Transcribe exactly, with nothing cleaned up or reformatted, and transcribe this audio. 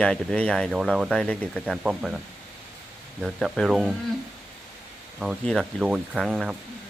ยายจุดให้ยายเดี๋ยวเราได้เลขเด็ดกับอาจารย์ป้อมไปก่อน เดี๋ยวจะไปลง เอาที่หลักกิโลอีกครั้งนะครับ